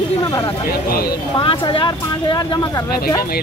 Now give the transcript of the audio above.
में भरा था, 5,000 5,000 जमा कर रहे थे।